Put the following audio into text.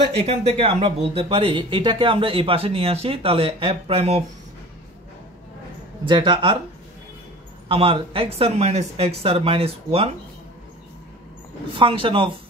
এখান থেকে আমরা বলতে পারি, এটাকে আমরা এই পাশে নিয়ে আসি, তাহলে f prime of zeta r আমার x r minus x r minus one function of।